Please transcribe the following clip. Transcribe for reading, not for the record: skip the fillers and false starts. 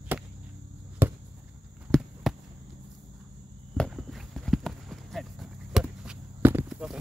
10.